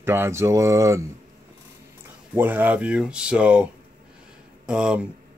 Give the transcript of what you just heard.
Godzilla and what have you. So,